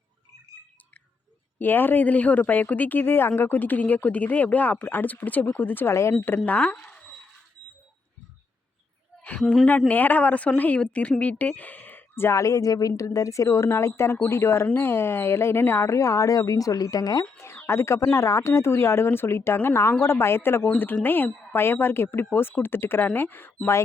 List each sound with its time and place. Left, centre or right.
1.5 s speech: left
5.9 s speech: left
6.2 s speech: left
9.9 s speech: left
12.3 s speech: left
13.1 s speech: left
17.3 s a sound: left
17.7 s speech: left